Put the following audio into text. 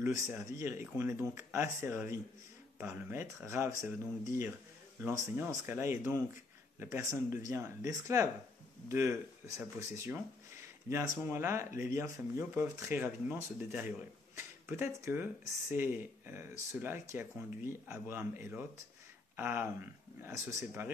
Le servir et qu'on est donc asservi par le maître. Rav, ça veut donc dire l'enseignant dans ce cas-là, et donc la personne devient l'esclave de sa possession. Et bien à ce moment-là, les liens familiaux peuvent très rapidement se détériorer. Peut-être que c'est cela qui a conduit Abraham et Lot à se séparer.